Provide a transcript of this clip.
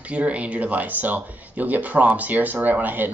Computer and your device. So you'll get prompts here. So right when I hit